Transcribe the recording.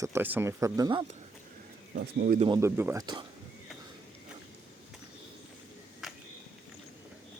Це той самий Фердинанд. Зараз ми вийдемо до бювету.